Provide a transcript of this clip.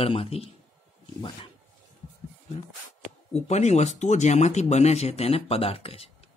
માંથી બને. ઉપરની વસ્તુઓ જેમાંથી બને છે તેને પદાર્થ કહે છે.